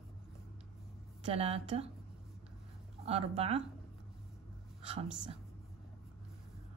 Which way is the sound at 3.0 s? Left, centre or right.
Centre.